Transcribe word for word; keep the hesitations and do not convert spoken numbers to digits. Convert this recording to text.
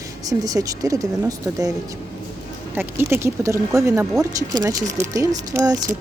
сімдесят чотири дев'яносто дев'ять. Так, і такі подарункові наборчики, наче з дитинства.